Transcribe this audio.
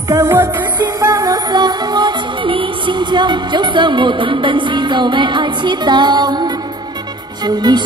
算我自信罢了，算我情意心旧，就算我东奔西走为爱祈祷，求你。